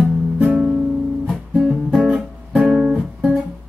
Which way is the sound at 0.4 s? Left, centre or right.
Centre.